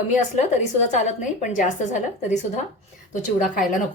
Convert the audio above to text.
कमी असलं तरीसुद्धा चालत नाही, पण जास्त झालं तरीसुद्धा तो चिवडा खायला नको.